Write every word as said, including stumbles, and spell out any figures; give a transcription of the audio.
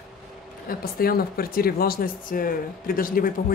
Постоянно в квартире влажность при дождливой погоде.